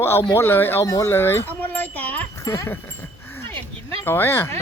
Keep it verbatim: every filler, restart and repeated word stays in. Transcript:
เอาหมดเลย เอาหมดเลย เอาหมดเลยกะ ถอยอ่ะ